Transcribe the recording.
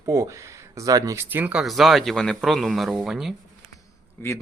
По задніх стінках, ззаді вони пронумеровані. Від